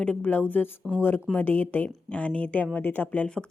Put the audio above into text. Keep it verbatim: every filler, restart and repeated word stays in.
ब्लाऊजच वर्कमध्ये येते आणि त्यामध्येच आपल्याला फक्त.